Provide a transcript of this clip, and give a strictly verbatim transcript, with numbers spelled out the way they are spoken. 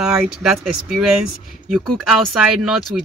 That experience, you cook outside, not with.